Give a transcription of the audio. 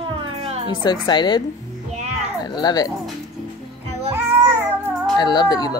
You so excited? Yeah. I love it. I love school. I love that you love.